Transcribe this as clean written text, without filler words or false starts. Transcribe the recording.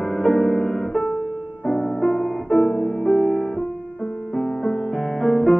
(no speech)